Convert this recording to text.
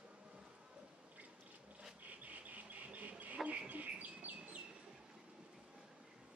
(no speech)